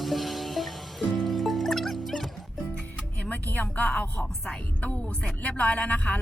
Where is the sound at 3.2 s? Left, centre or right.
Left.